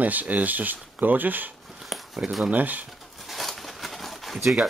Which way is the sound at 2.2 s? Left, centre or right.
Right.